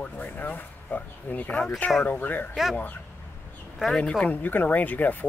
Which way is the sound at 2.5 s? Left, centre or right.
Centre.